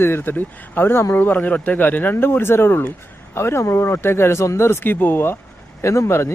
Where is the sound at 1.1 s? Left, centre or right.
Left.